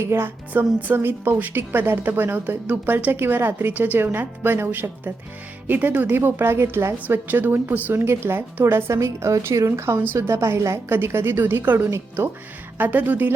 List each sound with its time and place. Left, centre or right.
0.0 s a woman's voice: right
7.3 s a woman's voice: right
7.9 s a woman's voice: right
8.6 s a woman's voice: right
10.8 s speech: right
12.8 s a woman's voice: right